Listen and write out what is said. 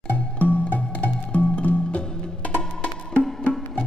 (no speech)